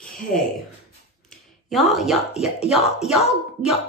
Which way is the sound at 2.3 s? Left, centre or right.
Left.